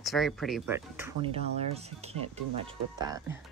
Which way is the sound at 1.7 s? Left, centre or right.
Centre.